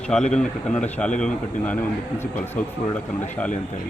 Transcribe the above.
ಶಾಲೆಗಳನ್ನ, ಕನ್ನಡ ಶಾಲೆಗಳನ್ನ ಕಟ್ಟಿ ನಾನೇ ಒಂದು ಪ್ರಿನ್ಸಿಪಾಲ್, ಸೌತ್ ಫ್ಲೋರಿಡಾ ಕನ್ನಡ ಶಾಲೆ ಅಂತ ಹೇಳಿ.